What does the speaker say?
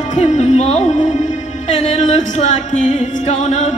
In the morning, and it looks like it's gonna.